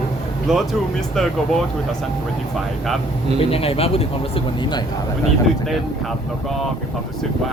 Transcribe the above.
Road to Mr. Global 2025 ครับ เป็นยังไงบ้างพูดถึงความรู้สึกวันนี้หน่อยครับ วันนี้ตื่นเต้นครับ แล้วก็มีความรู้สึกว่า